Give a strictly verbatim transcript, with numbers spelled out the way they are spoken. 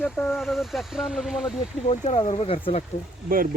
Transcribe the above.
आता आता जर ट्रॅक्टर आणला तुम्हाला एकरी दोन चार हजार रुपये खर्च लागतो. बर.